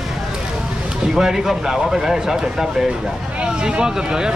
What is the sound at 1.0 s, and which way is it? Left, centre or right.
Speech, centre.